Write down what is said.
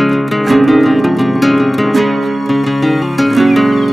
(no speech)